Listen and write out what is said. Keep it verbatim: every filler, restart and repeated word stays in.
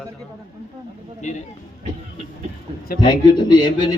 Thank you తల్లి. ఏం పేరు?